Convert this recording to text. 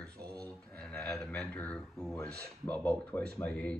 Years old, and I had a mentor who was about twice my age.